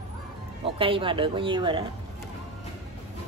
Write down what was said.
Một cây mà được bao nhiêu rồi đó.